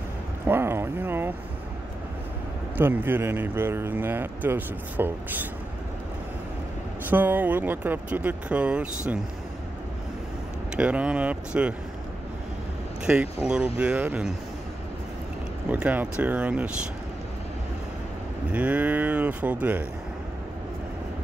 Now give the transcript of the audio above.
Wow, you know, doesn't get any better than that, does it, folks? So we'll look up to the coast and head on up to Cape a little bit and look out there on this beautiful day.